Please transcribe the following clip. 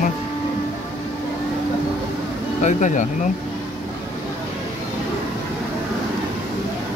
Mas. Tadi aja, minum.